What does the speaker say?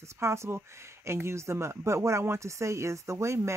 as possible and use them up. But what I want to say is the way